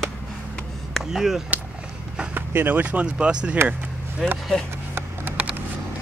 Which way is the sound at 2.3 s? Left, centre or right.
Right.